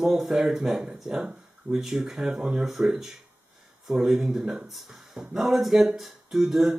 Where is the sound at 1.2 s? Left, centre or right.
Right.